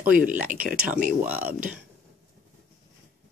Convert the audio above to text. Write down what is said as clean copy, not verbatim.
Oh, you like your tummy rubbed.